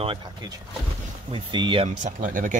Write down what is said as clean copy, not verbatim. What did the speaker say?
Package with the satellite navigation.